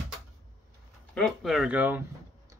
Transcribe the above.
Oh, there we go.